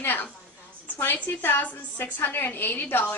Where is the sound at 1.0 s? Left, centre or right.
Left.